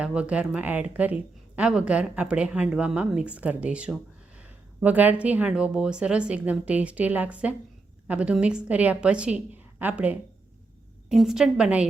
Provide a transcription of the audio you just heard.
વઘારમાં add કરી આ વઘાર આપણે હાંડવામાં મિક્સ કરી દઈશું. વઘારથી હાંડવો બહુ સરસ એકદમ ટેસ્ટી લાગશે. આ બધું મિક્સ કર્યા પછી આપણે ઇન્સ્ટન્ટ બનાવીએ.